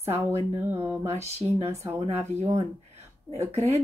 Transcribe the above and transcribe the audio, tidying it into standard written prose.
Sau în mașină sau în avion. Cred.